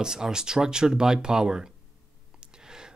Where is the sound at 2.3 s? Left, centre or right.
Centre.